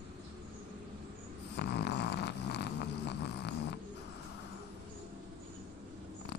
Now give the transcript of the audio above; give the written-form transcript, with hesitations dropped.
(no speech)